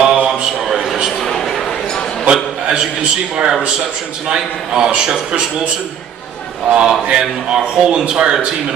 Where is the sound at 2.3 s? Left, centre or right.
Right.